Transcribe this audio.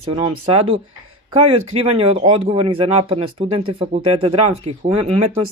U Novom Sadu, kao i otkrivanje odgovornih za napad na studente Fakulteta dramskih umetnosti.